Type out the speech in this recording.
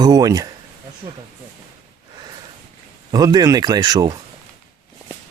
Огонь. Годинник знайшов.